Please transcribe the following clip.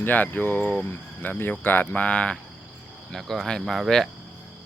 ญาติโยมนะมีโอกาสมานะก็ให้มาแวะ